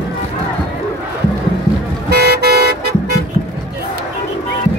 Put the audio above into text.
(no speech)